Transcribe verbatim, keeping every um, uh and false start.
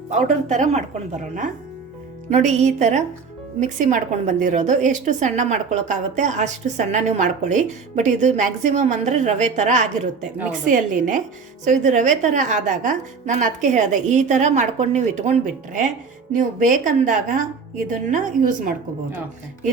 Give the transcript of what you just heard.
Powder ಥರ ಮಾಡ್ಕೊಂಡು ಬರೋಣ. ನೋಡಿ, ಈ ಥರ ಮಿಕ್ಸಿ ಮಾಡ್ಕೊಂಡು ಬಂದಿರೋದು. ಎಷ್ಟು ಸಣ್ಣ ಮಾಡ್ಕೊಳ್ಳೋಕ್ಕಾಗುತ್ತೆ ಅಷ್ಟು ಸಣ್ಣ ನೀವು ಮಾಡ್ಕೊಳ್ಳಿ. ಬಟ್ ಇದು ಮ್ಯಾಕ್ಸಿಮಮ್ ಅಂದರೆ ರವೆ ಥರ ಆಗಿರುತ್ತೆ ಮಿಕ್ಸಿಯಲ್ಲಿನೇ. ಸೊ ಇದು ರವೆ ಥರ ಆದಾಗ ನಾನು ಅದಕ್ಕೆ ಹೇಳಿದೆ, ಈ ಥರ ಮಾಡ್ಕೊಂಡು ನೀವು ಇಟ್ಕೊಂಡು ಬಿಟ್ಟರೆ ನೀವು ಬೇಕಂದಾಗ ಇದನ್ನು ಯೂಸ್ ಮಾಡ್ಕೋಬೋದು. ಓಕೆ.